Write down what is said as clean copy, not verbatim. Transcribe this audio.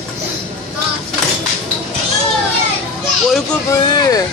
월급을.